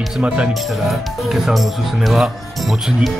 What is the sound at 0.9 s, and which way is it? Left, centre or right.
Speech, centre.